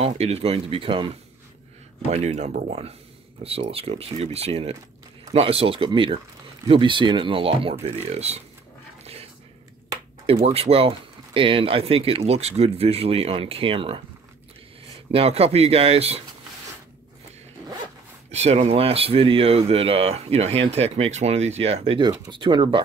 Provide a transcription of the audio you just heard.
It is going to become my new number one oscilloscope. So you'll be seeing it, not oscilloscope, meter. You'll be seeing it in a lot more videos. It works well, and I think it looks good visually on camera. Now, a couple of you guys said on the last video that, you know, Hantek makes one of these. Yeah, they do. It's $200.